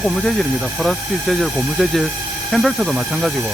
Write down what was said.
고무 재질입니다. 플라스틱 재질, 고무 재질, 팬벨트도 마찬가지고.